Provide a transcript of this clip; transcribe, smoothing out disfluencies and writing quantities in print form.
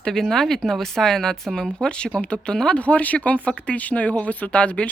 Він навіть нависає над самим горщиком, тобто над горщиком фактично його висота збільшується.